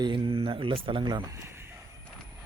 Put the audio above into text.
പിന്നെ ഉള്ള സ്ഥലങ്ങളാണ്.